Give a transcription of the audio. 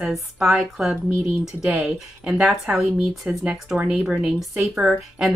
Says spy club meeting today, and that's how he meets his next door neighbor named Saffer, and